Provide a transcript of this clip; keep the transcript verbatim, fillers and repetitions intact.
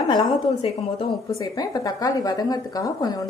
மிளகாத்தூள் சேர்க்கும் போதும் உப்பு சேர்ப்பேன். இப்போ தக்காளி வதங்கிறதுக்காக கொஞ்சோண்டு.